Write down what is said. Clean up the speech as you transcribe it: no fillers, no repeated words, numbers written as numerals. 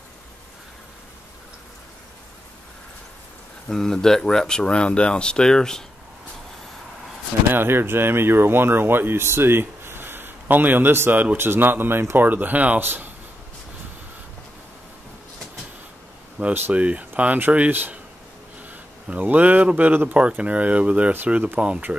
And then the deck wraps around downstairs. And out here, Jamie, you were wondering what you see. Only on this side, which is not the main part of the house. Mostly pine trees and a little bit of the parking area over there through the palm tree.